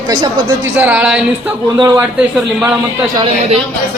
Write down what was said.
कशा पद्धतीचा राळा आहे, नुसता गोंधळ वाटतंय सर लिंबाळा मक्ता शाळेमध्ये.